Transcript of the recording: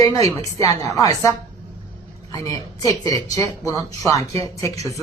Ayırmak isteyenler varsa hani tek dilekçe bunun şu anki tek çözümü.